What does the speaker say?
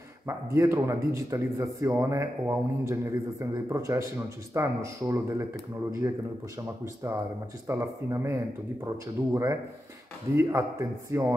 Ma dietro una digitalizzazione o a un'ingegnerizzazione dei processi non ci stanno solo delle tecnologie che noi possiamo acquistare, ma ci sta l'affinamento di procedure, di attenzione.